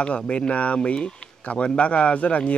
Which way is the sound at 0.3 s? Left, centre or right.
Centre.